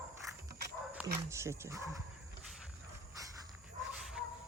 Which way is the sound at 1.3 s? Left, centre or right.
Centre.